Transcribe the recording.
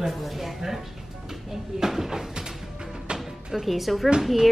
Yeah. Thank you. Okay, so from here,